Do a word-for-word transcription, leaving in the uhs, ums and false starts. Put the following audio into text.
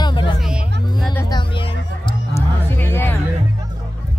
¿Verdad? Sí, nosotros también. Sí me llegan.